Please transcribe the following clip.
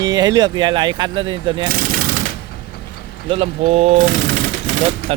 มีให้เลือกหลายๆคันแล้วในตัวเนี้ย รถลำโพง รถ